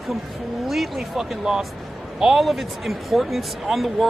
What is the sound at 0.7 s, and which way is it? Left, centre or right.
Speech, centre.